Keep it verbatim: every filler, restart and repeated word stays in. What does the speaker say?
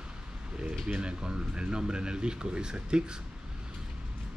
Eh, viene con el nombre en el disco que dice Styx.